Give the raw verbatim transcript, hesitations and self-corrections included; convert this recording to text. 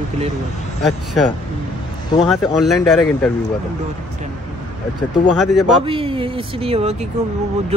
Clear हुआ। अच्छा, तो वहाँ से online direct interview हुआ था? अच्छा, तो वहाँ से जब आप वो भी इसलिए हुआ कि वो जो।